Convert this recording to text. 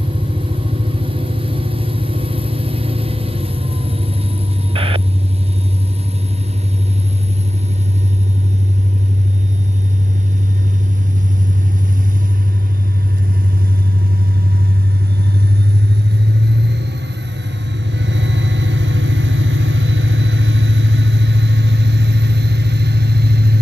(no speech)